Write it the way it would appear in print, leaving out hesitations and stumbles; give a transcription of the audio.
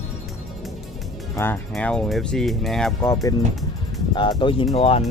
มานะครับผม FC นะครับก็เป็น โต๊ะหินอ่อน